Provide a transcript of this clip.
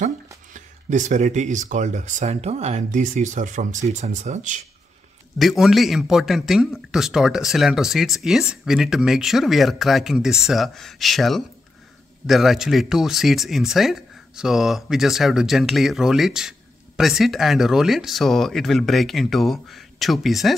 This variety is called Santo and these seeds are from Seeds and Search. The only important thing to start cilantro seeds is we need to make sure we are cracking this shell. There are actually two seeds inside, so we just have to gently roll it, press it and roll it, so it will break into two pieces.